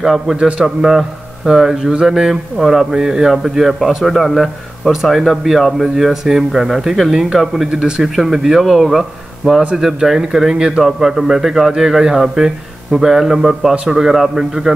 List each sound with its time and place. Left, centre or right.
0.0 s a man's voice: centre
0.4 s a man's voice: right
0.7 s a man's voice: centre